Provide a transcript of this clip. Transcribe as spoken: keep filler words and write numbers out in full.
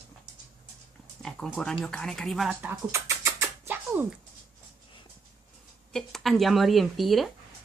Ecco ancora il mio cane che arriva all'attacco. Ciao! E andiamo a riempire.